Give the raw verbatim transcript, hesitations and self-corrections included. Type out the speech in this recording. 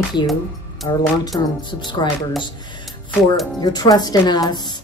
Thank you, our long-term subscribers, for your trust in us.